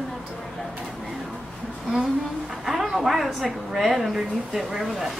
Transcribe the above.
Don't have to worry about that now. I don't know why it was like red underneath it, wherever that.